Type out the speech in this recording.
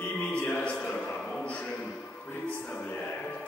И Медиастра Промоушен представляют.